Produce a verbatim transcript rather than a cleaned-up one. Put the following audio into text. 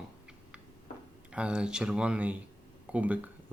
е, червоний кубик.